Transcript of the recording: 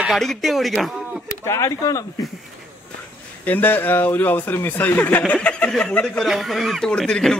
കടി കിട്ടിയ ഓടിക്കണം, ചാടിക്കോണം. എന്റെ ഒരു അവസരം മിസ്സായിരിക്കുകയാണ്. പുള്ളിക്ക് ഒരു അവസരം വിട്ടു കൊടുത്തിരിക്കുന്നു.